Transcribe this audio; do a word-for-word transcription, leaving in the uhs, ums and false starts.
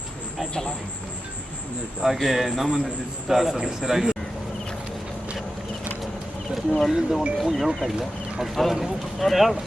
ಹಾಗೆ ನಾಮನಿರ್ದೇಶಿತ ಸದಸ್ಯರಾಗಿ. ನೀವು ಅಲ್ಲಿಂದ ಒಂದು ಫೋನ್ ಹೇಳ್ತಾ ಇಲ್ಲ.